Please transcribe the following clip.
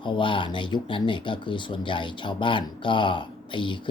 เพราะว่าในยุคนั้นเนี่ยก็คือส่วนใหญ่ชาวบ้านก็ตีขึ้น